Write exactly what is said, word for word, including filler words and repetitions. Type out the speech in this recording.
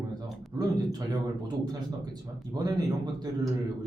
보면서 물론 이제 전력을 모두 오픈할 수는 없겠지만 이번에는 이런 것들을 우리.